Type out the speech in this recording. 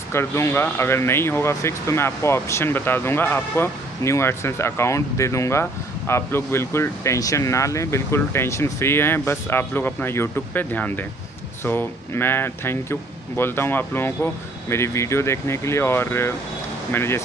कर दूंगा। अगर नहीं होगा फिक्स तो मैं आपको ऑप्शन बता दूंगा, आपको new AdSense account दे दूंगा। आप लोग बिल्कुल टेंशन ना लें, बिल्कुल टेंशन फ्री रहें, बस आप लोग अपना यूट्यूब पे ध्यान दें। सो मैं thank you बोलता हूँ आप लोगों को मेरी वीडियो देखने के लिए। और मैंने जैसे।